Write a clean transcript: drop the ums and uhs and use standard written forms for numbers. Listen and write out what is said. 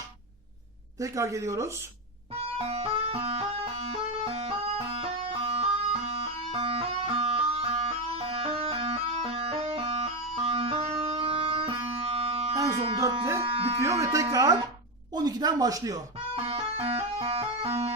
Tekrar geliyoruz. En son 4 ile bitiyor ve tekrar 12'den başlıyor.